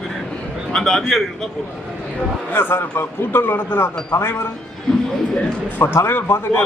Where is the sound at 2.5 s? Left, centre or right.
Left.